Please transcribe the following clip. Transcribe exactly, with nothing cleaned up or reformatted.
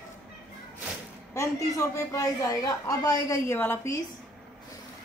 पैंतीस सौ रुपये प्राइस आएगा। अब आएगा ये वाला पीस।